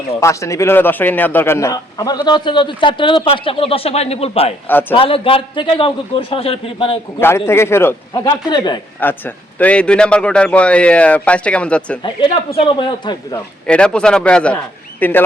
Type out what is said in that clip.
পাঁচটা নিপিল হলে দর্শকের নেওয়ার দরকার নাই। না, আমার কথা হচ্ছে যদি চারটা না পাঁচটা কোনো দর্শক ভাই নিপুল পায়, তাহলে গাড়ি থেকে গরু সরাসরি ফ্রি, মানে গাড়ি থেকে ফেরত। হ্যাঁ, গাড়ি থেকে ব্যাগ। আচ্ছা, তো এই 2 নাম্বার গরুটার প্রাইসটা কেমন যাচ্ছে? হ্যাঁ, এটা 95,000 থাকবে দাম। এটা 95,000। হ্যাঁ। তিনটা।